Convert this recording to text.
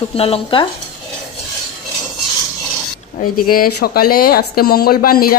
শুকনো লঙ্কা। আর এইদিকে সকালে আজকে মঙ্গলবার।